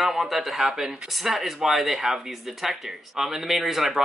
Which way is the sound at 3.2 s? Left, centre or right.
Centre.